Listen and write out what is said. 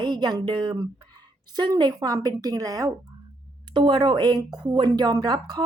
อย่างเดิม ซึ่งในความเป็นจริงแล้ว ตัวเราเองควรยอมรับข้อ